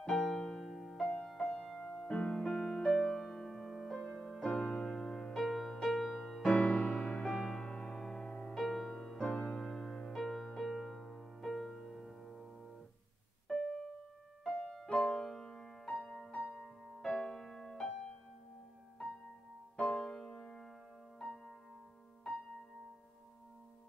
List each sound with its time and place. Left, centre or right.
0.0 s music: centre
5.4 s music: centre
6.4 s music: left
7.2 s music: centre
8.9 s music: centre
12.2 s music: centre
13.5 s keyboard: centre
14.5 s music: centre
14.9 s music: centre
16.6 s music: centre
19.8 s music: centre